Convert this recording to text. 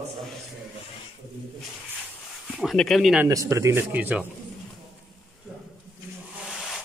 وحنا كاملين عندنا سبردينات كيجا.